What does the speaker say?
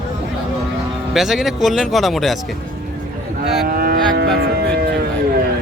বেচা কিনে করলেন কটা মোটে আজকে? এক বছর বেচছি ভাই।